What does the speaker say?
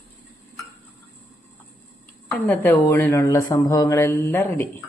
ഇന്നത്തെ ഊണിനുള്ള സംഭവങ്ങളെല്ലാം റെഡി.